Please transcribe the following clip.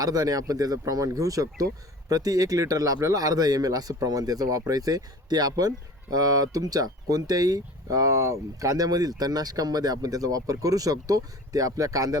अर्धाने आपण त्याचं प्रमाण घेऊ शकतो. प्रति 1 लिटरला आपल्याला अर्धा ml असं प्रमाण त्याचं वापरायचं आहे. ते आपण तुमच्या कोणत्याही कांद्यामधील तणनाशकांमध्ये आपण त्याचा वापर करू शकतो. ते आपल्या कांद्याला.